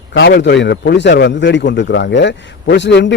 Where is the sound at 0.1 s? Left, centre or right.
Left.